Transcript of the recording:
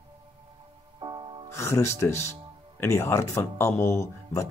Christus in die hart van almal wat